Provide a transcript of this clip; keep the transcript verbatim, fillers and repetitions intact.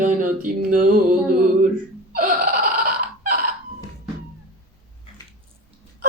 Tane atayım ne olur.